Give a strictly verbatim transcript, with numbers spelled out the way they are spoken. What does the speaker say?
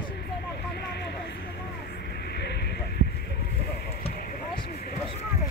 زینب خانم هم منتظر ماست. خواهش می‌کنم. شما.